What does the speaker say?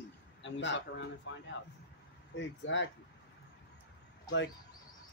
And we fuck around and find out. Exactly. Like,